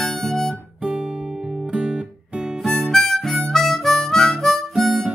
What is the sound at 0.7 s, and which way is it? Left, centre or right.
Guitar, right.